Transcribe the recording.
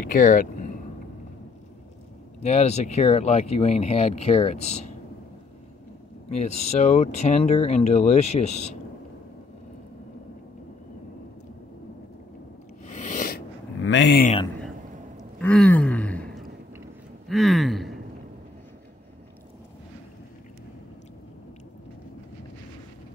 Carrot. That is a carrot like you ain't had carrots. It's so tender and delicious. Man. Mmm. Mmm.